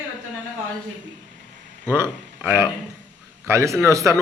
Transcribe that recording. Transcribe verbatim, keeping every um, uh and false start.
ఎవరితోనైనా కాల్ చేపి. ఆ, ఆ, కాల్ చేస్తే నేను వస్తాను.